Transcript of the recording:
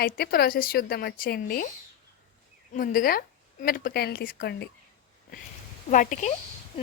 అయితే ప్రాసెస్ చూద్దాం వచ్చేయండి. ముందుగా మిరపకాయలు తీసుకోండి. వాటికి